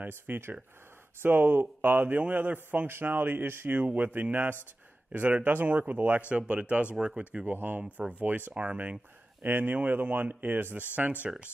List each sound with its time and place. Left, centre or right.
0.4 s speech: right
3.8 s speech: right
5.1 s speech: right
6.2 s speech: right
7.6 s speech: right
11.2 s speech: right